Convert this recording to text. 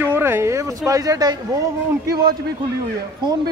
चोर है ये, स्पाइस जेट है, वो उनकी वॉच भी खुली हुई है, फोन भी।